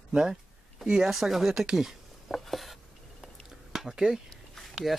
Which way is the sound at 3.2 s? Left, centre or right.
Centre.